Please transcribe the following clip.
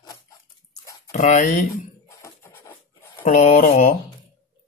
Tri chloro.